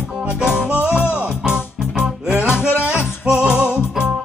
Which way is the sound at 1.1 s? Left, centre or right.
Centre.